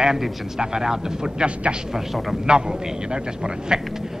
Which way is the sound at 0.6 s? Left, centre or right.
Right.